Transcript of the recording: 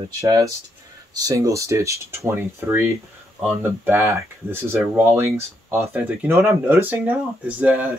The chest, single stitched 23 on the back. This is a Rawlings authentic. You know what I'm noticing now is that